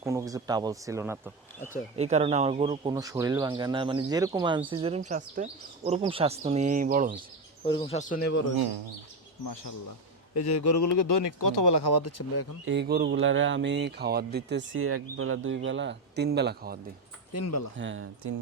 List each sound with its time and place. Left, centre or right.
0.0 s speech: centre
2.0 s speech: right
7.6 s speech: centre; by 8.4 s left
9.4 s speech: left
10.4 s speech: left
11.9 s speech: left
12.6 s speech: right
17.3 s speech: left
17.7 s speech: right